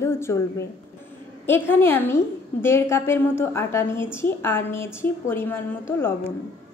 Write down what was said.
চলবে। এখানে আমি 1.5 কাপের মতো আটা নিয়েছি আর নিয়েছি পরিমাণ মতো লবণ।